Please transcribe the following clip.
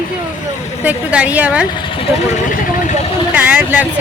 তো একটু দাঁড়িয়ে আবার উঠে পড়বো, টায়ার্ড লাগছে।